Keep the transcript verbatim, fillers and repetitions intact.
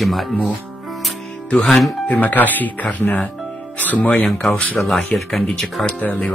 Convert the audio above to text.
Jemaatmu. Tuhan, terima kasih karena semua yang Kau sudah lahirkan di Jakarta lewat.